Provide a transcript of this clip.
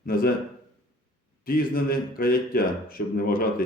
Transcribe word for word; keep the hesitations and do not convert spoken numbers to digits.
На запізнене каяття, щоб не вважати.